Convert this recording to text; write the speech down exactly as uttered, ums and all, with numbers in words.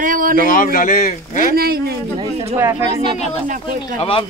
दबाव डाले हैं? नहीं नहीं नहीं, अब आप।